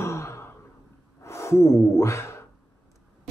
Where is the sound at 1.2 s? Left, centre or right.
Left.